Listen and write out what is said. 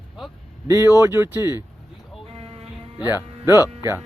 Hook? D O U G. D O U G. Yeah, Doug, yeah.